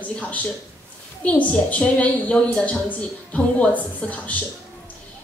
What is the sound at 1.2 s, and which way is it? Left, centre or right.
A woman's voice, centre.